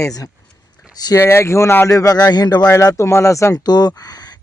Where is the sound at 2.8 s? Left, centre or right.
Left.